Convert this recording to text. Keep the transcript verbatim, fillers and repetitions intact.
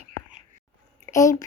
এই।